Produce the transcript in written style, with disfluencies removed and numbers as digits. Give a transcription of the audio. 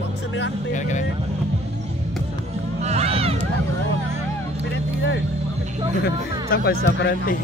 Sắp quay sang penalty.